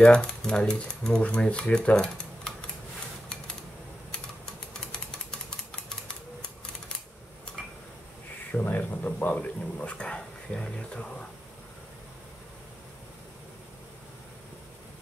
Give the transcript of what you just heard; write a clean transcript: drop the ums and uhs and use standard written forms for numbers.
Налить нужные цвета. Еще, наверное, добавлю немножко фиолетового.